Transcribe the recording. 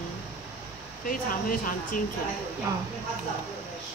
非常非常精准。嗯。